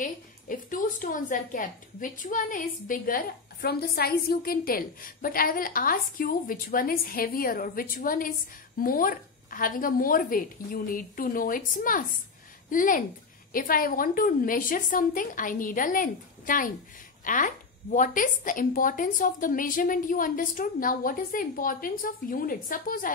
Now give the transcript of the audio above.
If two stones are kept, which one is bigger? From the size you can tell. But I will ask you which one is heavier or which one is more, having a more weight. You need to know its mass. Length. If I want to measure something, I need a length. Time. And what is the importance of the measurement you understood? Now what is the importance of unit? Suppose I